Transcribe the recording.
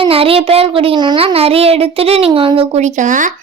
நிறைய பேர் குடிக்கணும்னா நிறைய எடுத்துட்டு நீங்கள் வந்து குடிக்கலாம்.